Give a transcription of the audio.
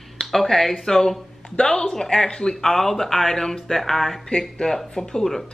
Okay, so those were actually all the items that I picked up for Pooda.